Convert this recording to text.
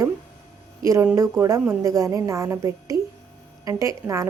ఈ రెండు కూడా ముందుగానే నానబెట్టి, అంటే.